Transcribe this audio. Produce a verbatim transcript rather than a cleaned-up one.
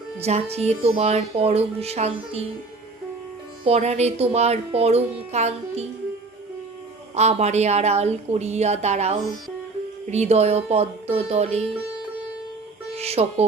যাচিয়ে তোমার পরম শান্তি, পরাণে তোমার পরম কান্তি, আমারে আড়াল করিয়া দাঁড়াও হৃদয় পদ্ম দলে। সকল।